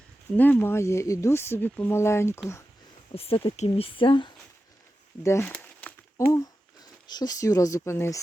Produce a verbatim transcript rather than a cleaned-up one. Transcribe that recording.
Немає. Іду собі помаленьку. Ось це такі місця, де. О, щось Юра зупинився.